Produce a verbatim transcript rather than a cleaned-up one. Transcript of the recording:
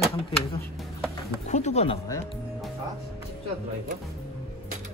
상태에서 코드가 나와요. 아까 십자 드라이버.